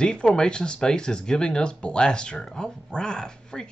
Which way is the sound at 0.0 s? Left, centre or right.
Left.